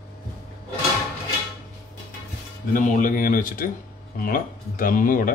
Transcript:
ഇതിന്റെ മുകളിലേക്ക് ഇങ്ങനെ വെച്ചിട്ട് നമ്മളെ ദമ്മ് ഇവിടെ.